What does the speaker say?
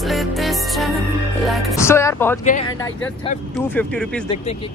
सो यार पहुंच गए and I just have 250 rupees. देखते हैं कि।